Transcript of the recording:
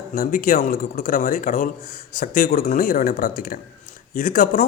நம்பிக்கையை அவங்களுக்கு கொடுக்குற மாதிரி கடவுள் சக்தியை கொடுக்கணும்னு இறைவனை பிரார்த்திக்கிறேன். இதுக்கப்புறம்.